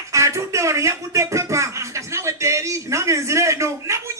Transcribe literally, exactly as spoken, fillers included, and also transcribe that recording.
Atudde wano yagudde pepa. Ah, kati nawe dde eri. Nange nzira eno. Nabunya.